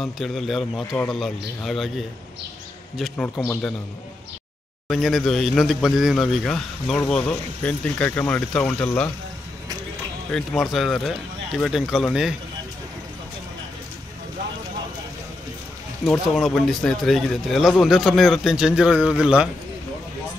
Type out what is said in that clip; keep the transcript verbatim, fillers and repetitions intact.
ಅಂತ ಹೇಳಿದ್ರೆ ಯಾರು ಮಾತಾಡಲ್ಲ ಅಲ್ಲಿ. ಹಾಗಾಗಿ ಜಸ್ಟ್ ನೋಡ್ಕೊಂಬಂದೆ ನಾನು. ಹಂಗೇನಿದು ಇನ್ನೊಂದಕ್ಕೆ ಬಂದಿದ್ದೀವಿ ನಾವೀಗ. ನೋಡ್ಬೋದು, ಪೇಂಟಿಂಗ್ ಕಾರ್ಯಕ್ರಮ ನಡೀತಾ ಉಂಟಲ್ಲ, ಪೇಂಟ್ ಮಾಡ್ತಾ ಇದ್ದಾರೆ. ಟಿಬೆಟಿಯನ್ ಕಾಲೋನಿ ನೋಡ್ತಾ ಹೋಗೋಣ ಬನ್ನಿ ಸ್ನೇಹಿತರೆ, ಹೇಗಿದೆ ಅಂತ. ಎಲ್ಲದೂ ಒಂದೇ ಥರನೇ ಇರುತ್ತೆ, ಏನು ಚೇಂಜ್ ಇರೋದು ಇರೋದಿಲ್ಲ.